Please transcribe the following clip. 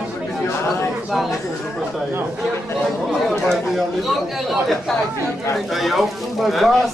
Rood en rood kijken.